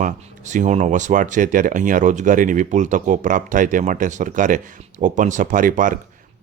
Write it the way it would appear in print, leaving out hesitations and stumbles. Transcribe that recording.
સિંહોનો વસવાટ છે, ત્યારે અહીંયા રોજગારીની વિપુલ તકો પ્રાપ્ત થાય તે માટે સરકારે open safari park.